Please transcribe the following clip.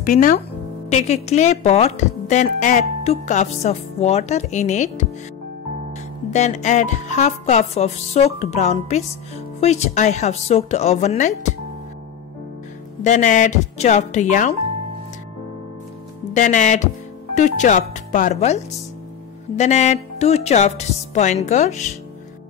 Now take a clay pot, then add 2 cups of water in it. Then add half cup of soaked brown peas, which I have soaked overnight. Then add chopped yam. Then add 2 chopped parwals. Then add 2 chopped spine gourd.